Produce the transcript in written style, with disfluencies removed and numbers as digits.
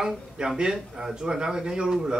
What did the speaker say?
两边主管单位跟用路人。